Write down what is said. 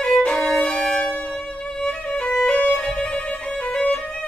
(no speech)